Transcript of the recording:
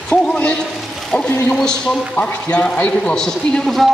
Volgende rit, ook weer jongens van 8 jaar eigen klasse. Tigo de Vaal.